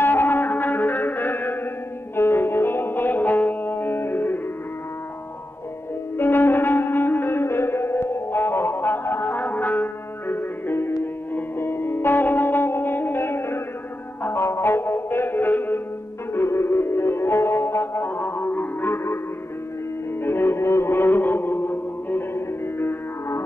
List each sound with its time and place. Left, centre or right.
0.0 s music: left
6.1 s music: left
16.3 s music: left
20.2 s music: left